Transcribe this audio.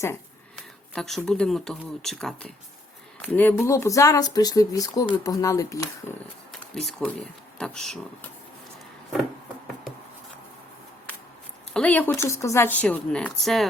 Все. Так що будемо того чекати. Не було б зараз, прийшли б військові, погнали б їх військові. Так що. Але я хочу сказати ще одне. Це